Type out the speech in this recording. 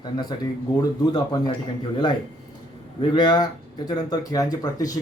त्यांनासाठी गोड दूध आपण या ठिकाणी ठेवलेलं आहे. वेगळ्या त्याच्यानंतर खेळांचे प्रात्यक्षिक.